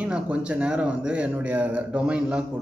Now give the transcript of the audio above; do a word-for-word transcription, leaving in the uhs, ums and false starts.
நான் கொஞ்ச நேரம் வந்து என்னுடைய டொமைன்லாம்.